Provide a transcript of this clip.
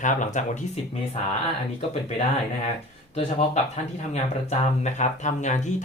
ครับหลังจากวันที่ 10 เมษายนอันนี้ก็เป็นไปได้นะฮะโดยเฉพาะกับท่านที่ทำงานประจำนะครับทำงานที่